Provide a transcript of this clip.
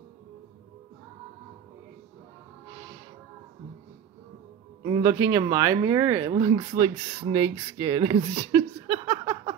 Looking in my mirror, it looks like snake skin. It's just.